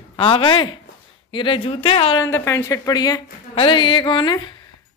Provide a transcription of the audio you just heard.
आ गए, ये रहे जूते और अंदर पैंट शर्ट पड़ी है। अरे ये कौन है?